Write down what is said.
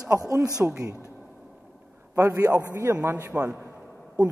Auch uns so geht, weil auch wir manchmal